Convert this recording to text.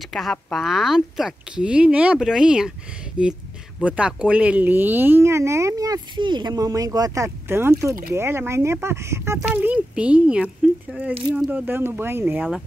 De carrapato aqui, né, broinha? E botar a coleirinha, né, minha filha? Mamãe gosta tanto dela, mas nem pra... Ela tá limpinha. O Zezinho andou dando banho nela.